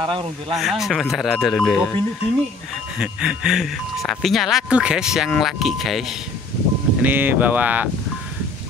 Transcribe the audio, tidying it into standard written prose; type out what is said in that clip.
Sementara ada dulu ya. Oh, bini-bini. Sapinya laku guys, yang laki guys. Ini bawa.